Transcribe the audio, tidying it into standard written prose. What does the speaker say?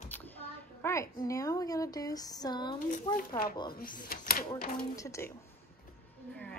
All right, now we're going to do some word problems. That's what we're going to do. All right.